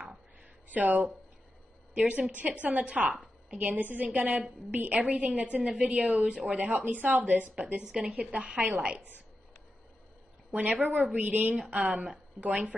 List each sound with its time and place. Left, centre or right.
0.7 s a woman's voice: right
10.5 s a woman's voice: right